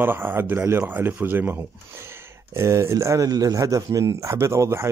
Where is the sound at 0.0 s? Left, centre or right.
Right.